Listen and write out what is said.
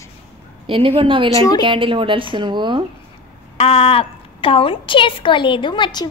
ఎన్ని కొన్నావు ఇలాంటి క్యాండిల్ హోల్డర్స్ నువ్వు? కౌంట్ చేసుకోలేదు, మర్చి.